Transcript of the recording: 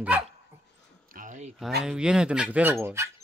아이고, 얘네들은 그대로고.